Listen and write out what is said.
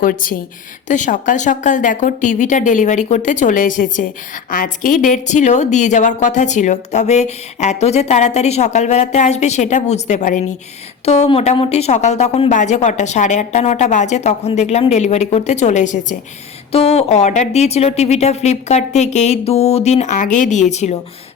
করছি। তো সকাল সকাল দেখো টিভিটা ডেলিভারি করতে চলে এসেছে। আজকেই ডেট ছিল, দিয়ে যাওয়ার কথা ছিল, তবে এত যে তাড়াতাড়ি সকালবেলাতে আসবে সেটা বুঝতে পারিনি। তো মোটামুটি সকাল তখন বাজে কটা, 8:30 9টা বাজে, তখন দেখলাম ডেলিভারি করতে চলে এসেছে। তো অর্ডার দিয়েছিল টিভিটা ফ্লিপকার্ট থেকেই, দুদিন আগে দিয়েছিল।